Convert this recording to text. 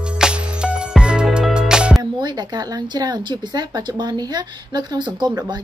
មួយដែលកើតឡើងច្រើនជាពិសេសបច្ចុប្បន្ននេះនៅក្នុងសង្គមរបស់។